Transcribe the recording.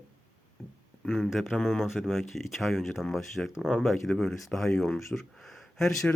Deprem olmasaydı belki 2 ay önceden başlayacaktım ama belki de böylesi daha iyi olmuştur. Her şehirde.